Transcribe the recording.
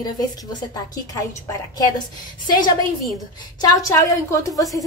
Primeira vez que você tá aqui, caiu de paraquedas, seja bem-vindo. Tchau, tchau, e eu encontro vocês.